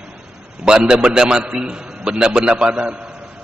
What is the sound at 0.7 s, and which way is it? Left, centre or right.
A man's voice, centre.